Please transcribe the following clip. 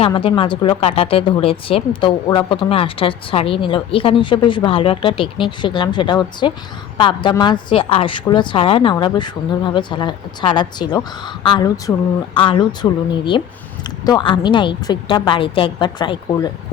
আমাদের মাছগুলো কাটাতে ধরেছে, তো ওরা প্রথমে আঁশটা ছাড়িয়ে নিল। এখানে এসে বেশ ভালো একটা টেকনিক শিখলাম, সেটা হচ্ছে পাবদা মাছ যে আঁশগুলো ছাড়ায় না, ওরা বেশ সুন্দরভাবে ছাড়াচ্ছিল আলু ছুলুনি দিয়ে। তো আমি না এই ট্রিকটা বাড়িতে একবার ট্রাই।